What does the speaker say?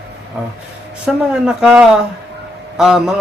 Sa mga